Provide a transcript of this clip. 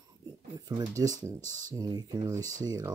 From a distance, you know, you can really see it all.